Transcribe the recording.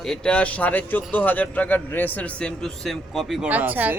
এটা 14,500 টাকার ড্রেসের same to same copy করা আছে।